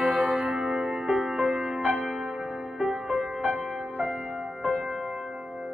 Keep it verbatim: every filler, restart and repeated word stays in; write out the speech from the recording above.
(no speech)